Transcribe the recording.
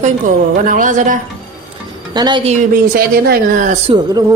Kênh của Văn học Lazada. Hôm nay thì mình sẽ tiến hành sửa cái đồng hồ.